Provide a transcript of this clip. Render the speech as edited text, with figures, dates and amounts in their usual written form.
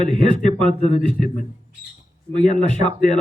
हेच ते 5 जण दिसतात म्हणजे. मग यांना शाप द्यायला.